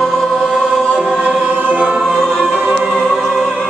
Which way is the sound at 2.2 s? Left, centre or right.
Centre.